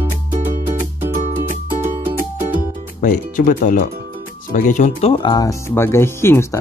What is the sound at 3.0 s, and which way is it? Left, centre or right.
Speech, left.